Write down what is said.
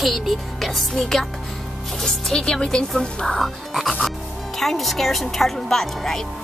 Candy. Gotta sneak up and just take everything from. Time to scare some turtle butts, right?